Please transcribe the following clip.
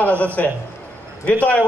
За це. Вітаю.